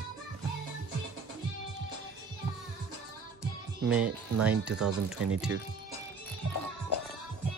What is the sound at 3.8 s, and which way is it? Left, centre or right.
Speech, centre.